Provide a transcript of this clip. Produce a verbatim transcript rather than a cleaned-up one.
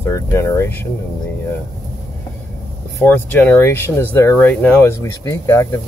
Third generation, and the, uh, the fourth generation is there right now as we speak, active.